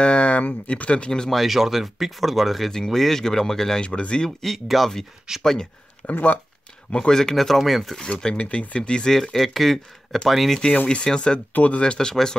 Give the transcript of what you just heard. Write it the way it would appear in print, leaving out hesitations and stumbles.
E portanto tínhamos mais Jordan Pickford, guarda-redes inglês, Gabriel Magalhães, Brasil e Gavi, Espanha. Vamos lá. Uma coisa que naturalmente eu também tenho que sempre dizer é que a Panini tem a licença de todas estas seleções.